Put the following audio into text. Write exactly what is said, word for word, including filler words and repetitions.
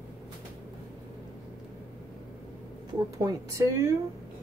four point two.